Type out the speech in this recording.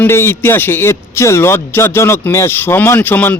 ইতিহাসে এর চেয়ে লজ্জাজনক ম্যাচ সমান সমান।